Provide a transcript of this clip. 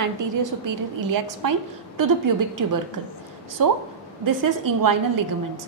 Anterior superior iliac spine to the pubic tubercle. So this is inguinal ligaments.